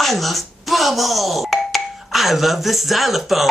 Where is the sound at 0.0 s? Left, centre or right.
Centre.